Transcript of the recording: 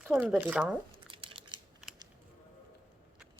톤들이랑.